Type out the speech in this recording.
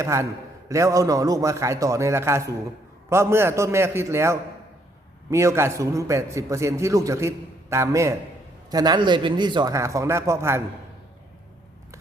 พันธุ์ แล้วเอาหน่อลูกมาขายต่อในราคาสูง เพราะเมื่อต้นแม่คริดแล้ว มีโอกาสสูงถึง 80%ที่ลูกจะคริดตามแม่ ฉะนั้นเลยเป็นที่เสาะหาของนักเพาะพันธุ์